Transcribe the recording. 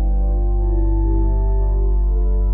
(no speech)